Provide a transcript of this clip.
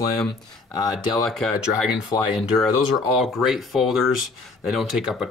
Slim, Delica, Dragonfly, Endura. Those are all great folders. They don't take up a